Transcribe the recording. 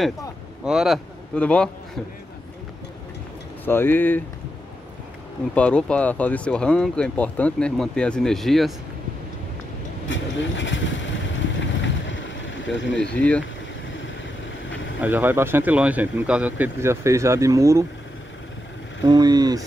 Bora, tudo bom? Isso aí. Não parou para fazer seu rango, é importante, né? Manter as energias. Cadê? Manter as energias. Aí já vai bastante longe, gente. No caso, eu acredito que já fez já de muro uns